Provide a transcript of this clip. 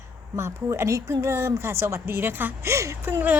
มาพูดอันนี้เพิ่งเริ่มค่ะ สวัสดีนะคะ เพิ่งเริ่ม